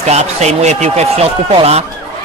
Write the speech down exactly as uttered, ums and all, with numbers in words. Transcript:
Przejmuje piłkę w środku pola.